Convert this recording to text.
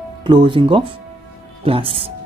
Closing of class.